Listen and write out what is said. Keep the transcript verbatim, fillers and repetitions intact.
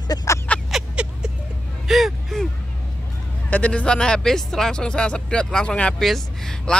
Jadi di sana habis, langsung saya sedot, langsung habis.